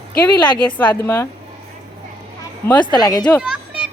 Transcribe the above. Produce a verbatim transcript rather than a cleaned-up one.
કેવી લાગે સ્વાદમાં? મસ્ત લાગે જો.